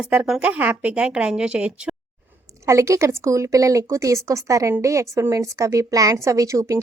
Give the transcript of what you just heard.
కనుక హ్యాపీగా ఇక్కడ ఎంజాయ్ చేయొచ్చు. అలాగే ఇక్కడ స్కూల్ పిల్లలు ఎక్కువ తీసుకొస్తారండి ఎక్స్పెరిమెంట్స్ అవి, ప్లాంట్స్ అవి చూపించి.